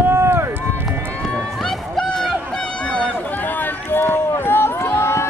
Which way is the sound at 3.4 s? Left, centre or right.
Left.